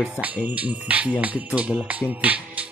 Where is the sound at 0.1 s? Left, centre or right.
Right.